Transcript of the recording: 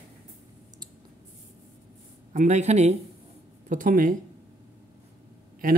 আমরা এখানে প্রথমে।